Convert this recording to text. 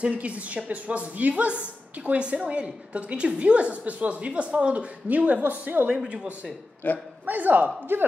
Sendo que existia pessoas vivas que conheceram ele. Tanto que a gente viu essas pessoas vivas falando: Neo, é você, eu lembro de você. É. Mas ó, de verdade.